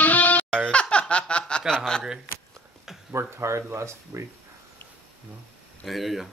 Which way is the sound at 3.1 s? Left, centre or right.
Right.